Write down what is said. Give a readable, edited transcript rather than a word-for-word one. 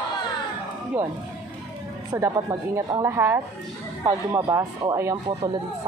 Yun. So, dapat mag-ingat ang lahat pag lumabas. O ayan po, tulad sa